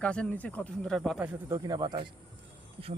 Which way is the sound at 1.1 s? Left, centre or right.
Centre.